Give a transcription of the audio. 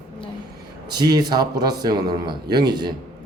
네. G4 플러스 0은 얼마? 0이지.